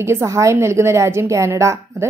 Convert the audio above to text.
സഹായം നൽകുന്ന രാജ്യം കാനഡ. അത്.